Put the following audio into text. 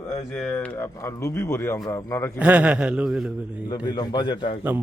এই যে আপনার লুবি বলি আমরা, আপনারা কি? হ্যাঁ হ্যাঁ হ্যাঁ, লুবি লুবি লুবি। লুবি লম্বা যেটা।